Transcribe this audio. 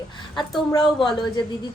আর তোমরাও বলো যে দিদি।